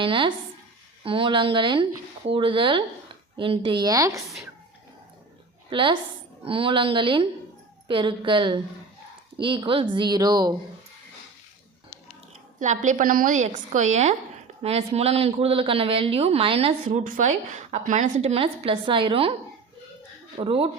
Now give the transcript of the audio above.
Minus மூலங்களின் கூடுதல் into X plus மூலங்களின் பெருக்கல் equal zero. இதில் அப்ளை பண்ணும்போது X square minus மூலங்களின் கூடுதலுக்கான value minus root five. அப்போ minus into minus plus ஆயிரும். ரூட்.